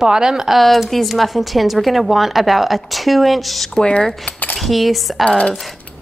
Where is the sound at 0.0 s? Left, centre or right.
Centre.